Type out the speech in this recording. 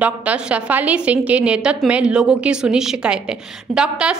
Doctor Shefali Singh के नेतृत्व में लोगों की सुनी शिकायतें। डॉक्टर।